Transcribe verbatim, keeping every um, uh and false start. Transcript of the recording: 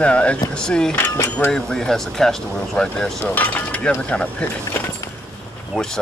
Now, as you can see, with the Gravely, it has the caster wheels right there, so you have to kind of pick which side.